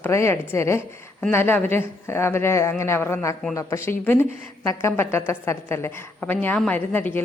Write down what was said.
Spray അടിച്ചേരെ. എന്നാലും അവരെ അങ്ങനെ അവരുടെ നാക്കും കൊണ്ട്. പക്ഷേ ഇവന് നക്കാൻ പറ്റാത്ത സ്ഥലത്തല്ലേ. അപ്പം ഞാൻ മരുന്നടിക്കൽ.